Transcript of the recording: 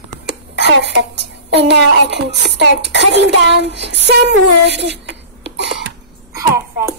Perfect. And now I can start cutting down some wood. Perfect.